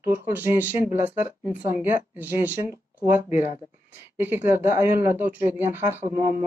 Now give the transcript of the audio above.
To'rt xil женьшень, bilasizlar, insonga женьшень quvvat beradi. Erkaklarda, ayollarda uchraydigan har xil muammo.